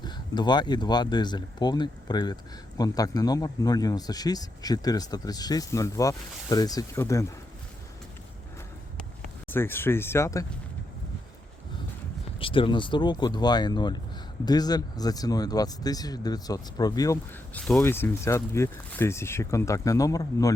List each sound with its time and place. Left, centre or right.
0.0 s speech: centre
9.5 s speech: centre
12.4 s speech: left